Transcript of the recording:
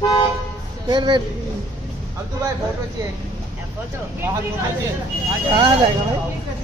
Wait wait. अब तो भाई फोटो चाहिए। कहाँ जाएगा भाई?